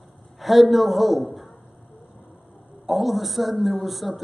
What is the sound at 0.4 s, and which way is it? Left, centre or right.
A man's voice, centre.